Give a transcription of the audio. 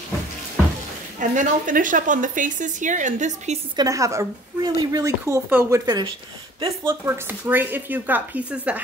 And then I'll finish up on the faces here, and this piece is gonna have a really, really cool faux wood finish. This look works great if you've got pieces that